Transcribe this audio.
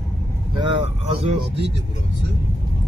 Ya az o Adıydı burası.